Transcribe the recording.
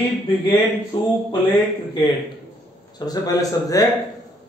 Began to play cricket. सबसे पहले subject.